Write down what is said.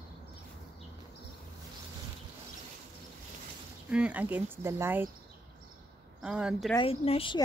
Against the light. Dried na siya.